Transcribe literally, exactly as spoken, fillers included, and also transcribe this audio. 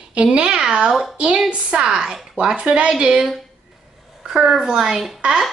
And now inside, watch what I do. Curve line up.